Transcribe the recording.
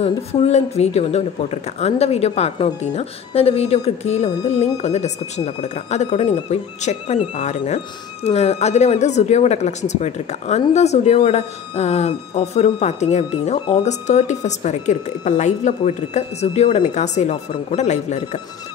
வந்து full length video வந்து ஒன்று போட்டிருக்கேன். அந்த வீடியோ பார்க்கணும் அப்படின்னா நான் இந்த வீடியோக்கு கீழே வந்து லிங்க் வந்து டிஸ்கிரிப்ஷனில் கொடுக்குறேன். அதை கூட நீங்கள் போய் செக் பண்ணி பாருங்கள். அதில் வந்து ஜுடியோவோட கலெக்ஷன்ஸ் போயிட்டுருக்கு. அந்த ஜுடியோவோட ஆஃபரும் பார்த்தீங்க அப்படின்னா August 31 வரைக்கும் இருக்குது. இப்போ லைவ்ல போயிட்டுருக்க ஜுடியோவோட மெகா சேல் ஆஃபரும் கூட லைவ்ல இருக்குது.